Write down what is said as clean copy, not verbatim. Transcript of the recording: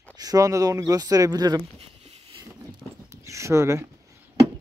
Şu anda da onu gösterebilirim. Şöyle.